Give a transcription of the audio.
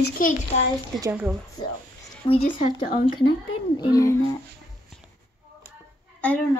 Cage, guys. The jump room. So we just have to unconnect the internet. I don't know.